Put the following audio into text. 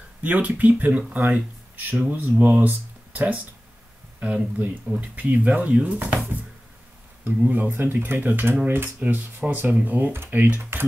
The OTP pin I chose was test, and the OTP value the RULE Authenticator generates is 47082.